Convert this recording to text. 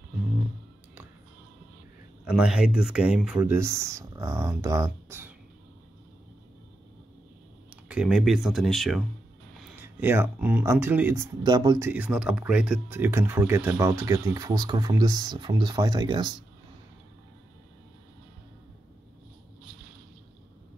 And I hate this game for this, that... Okay, maybe it's not an issue. Yeah, until its ability is not upgraded, you can forget about getting full score from this fight, I guess.